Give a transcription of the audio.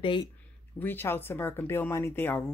Date, reach out to American Bill Money. They are